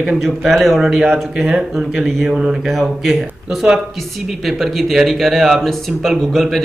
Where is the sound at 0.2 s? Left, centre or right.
Centre.